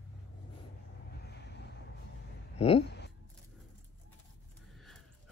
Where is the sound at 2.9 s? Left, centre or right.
Left.